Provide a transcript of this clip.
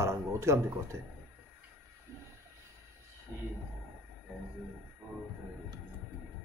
라는 거 어떻게 하면 될 것 같아? He has heard.